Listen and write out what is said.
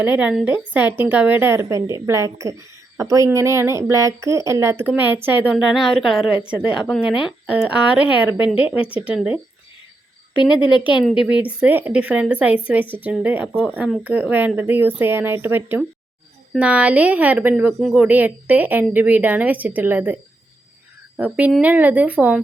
രണ്ട് satin covered hair band black. അപ്പോൾ ഇങ്ങനെയാണ്, ബ്ലാക്ക് എല്ലാത്തിക്കും മാച്ച് ആയതുകൊണ്ടാണ് ആ ഒരു കളർ വെച്ചത്. അപ്പോൾ ഇങ്ങനെ 6 ഹെയർ ബാൻഡ് വെച്ചിട്ടുണ്ട്. പിന്നെ ഇതിലേക്ക് end beads different size വെച്ചിട്ടുണ്ട്. അപ്പോൾ നമുക്ക് വേണ്ടത് യൂസ് ചെയ്യാനായിട്ട് പറ്റും. 4 ഹെയർ ബാൻഡ് ബുക്കും കൂടി 8 എൻഡ് ബീഡാണ് വെച്ചിട്ടുള്ളത്. പിന്നുള്ളത് ഫോം.